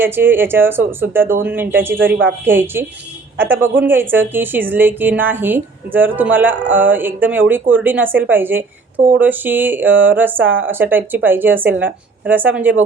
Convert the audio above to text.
याच्या सुद्धा 2 मिनटाची जरी वाफ घ्यायची. आता बघून घ्यायचं की शिजले की नाही. जर तुम्हाला एकदम एवढी कोरडी नसेल पाहिजे, थोडीशी रसा अशा टाईपची पाहिजे असेल ना, रसा म्हणजे.